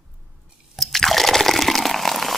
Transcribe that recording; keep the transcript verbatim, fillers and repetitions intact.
(no speech)